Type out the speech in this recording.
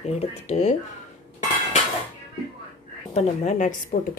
எடுத்துட்டு இப்போ நம்ம நட்ஸ் போட்டு.